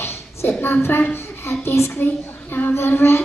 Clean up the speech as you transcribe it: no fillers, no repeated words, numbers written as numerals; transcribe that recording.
Sitting on the front, happy as can be. Now I got a rat.